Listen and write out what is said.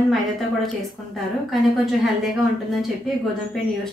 మైదాతో కూడా చేసుకుంటారు, కానీ కొంచెం హెల్తీగా ఉంటుందని చెప్పి గోధుమ పిండి యూస్.